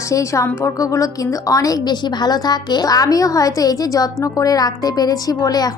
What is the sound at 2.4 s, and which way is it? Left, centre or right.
A woman's voice, left.